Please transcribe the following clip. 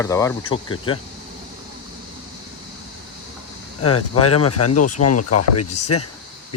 Da var. Bu çok kötü. Evet, Bayram Efendi Osmanlı Kahvecisi.